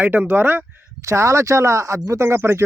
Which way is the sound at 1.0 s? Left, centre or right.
Right.